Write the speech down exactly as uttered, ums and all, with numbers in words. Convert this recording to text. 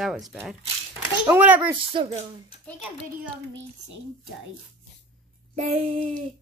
That was bad. But whatever, it's still going. Take a video of me saying die. Bye.